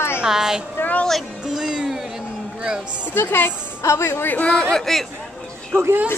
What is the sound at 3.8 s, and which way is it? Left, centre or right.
Speech, left.